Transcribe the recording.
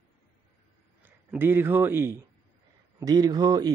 দীর্ঘ ই, দীর্ঘ ই।